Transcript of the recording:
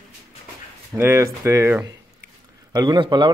Algunas palabras.